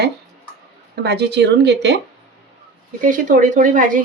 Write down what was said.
भाजी चिरून घेते. इथे अशी थोडी थोडी भाजी.